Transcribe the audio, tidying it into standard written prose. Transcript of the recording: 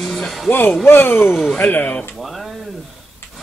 Whoa, whoa! Hello. Was.